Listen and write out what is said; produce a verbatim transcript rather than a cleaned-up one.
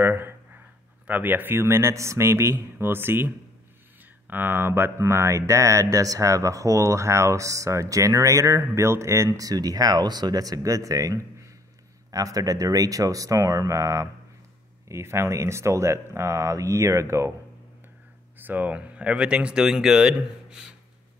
Probably a few minutes, maybe. We'll see. Uh, but my dad does have a whole house uh, generator built into the house, so that's a good thing. After the derecho storm, uh, he finally installed that uh, a year ago. So everything's doing good.